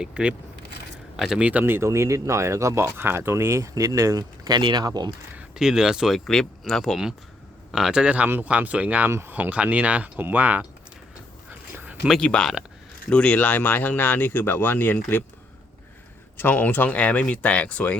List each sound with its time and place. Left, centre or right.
0.0 s speech: centre
1.6 s speech: right
5.5 s speech: centre
9.0 s speech: right
9.3 s speech: right
12.2 s speech: centre; by 15.2 s left
16.4 s speech: left